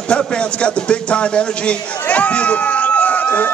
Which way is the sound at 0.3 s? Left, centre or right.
Left.